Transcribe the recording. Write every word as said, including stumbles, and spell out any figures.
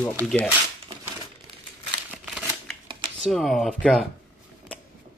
What we get. So I've got.